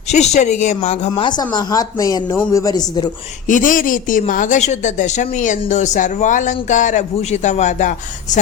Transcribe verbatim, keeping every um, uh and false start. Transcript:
ಶಿಷ್ಯರಿಗೆ ಮಾಘಮಾಸ ಮಹಾತ್ಮೆಯನ್ನು ವಿವರಿಸಿದರು. ಇದೇ ರೀತಿ ಮಾಘಶುದ್ಧ ದಶಮಿಯಂದು ಸರ್ವಾಲಂಕಾರ ಭೂಷಿತವಾದ.